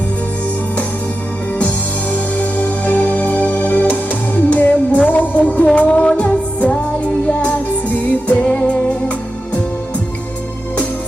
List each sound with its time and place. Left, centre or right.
1.5 s music: left